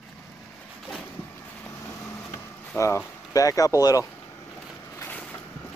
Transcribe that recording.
Oh, back up a little.